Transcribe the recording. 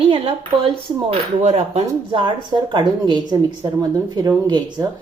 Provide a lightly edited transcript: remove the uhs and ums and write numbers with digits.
याला पल्स मोडवर आपण जाडसर काढून घ्यायचं, मिक्सरमधून फिरवून घ्यायचं.